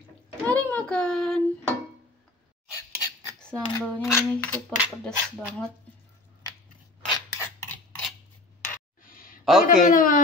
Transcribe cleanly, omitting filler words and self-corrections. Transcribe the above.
Mari makan. Sambalnya ini super pedas banget. Oke, teman-teman.